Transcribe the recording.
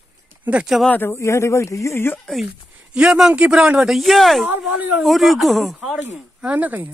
देख चबा दे यहीं बैठे ये मंकी ब्रांड बैठे ये और ये गो खा रही हैं। हाँ ना कहीं।